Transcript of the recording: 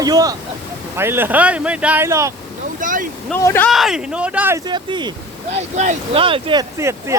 ยั่วไปเลยไม่ได้หรอก No die. No ได้ no ได้ safety. Great, great. ได้เสียดเสียดเสียด.